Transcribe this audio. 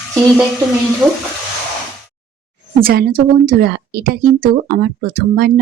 চিনিটা একটু মেল্ট হোক। জানো তো বন্ধুরা, এটা কিন্তু আমার প্রথমবার।